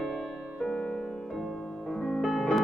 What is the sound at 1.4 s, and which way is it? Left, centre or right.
Music, centre.